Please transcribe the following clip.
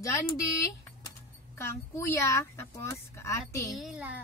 Jandy, kang kuya, tapos ka ate. Ila.